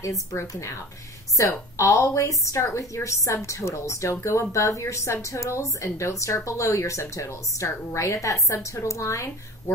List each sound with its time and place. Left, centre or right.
0.3 s speech: left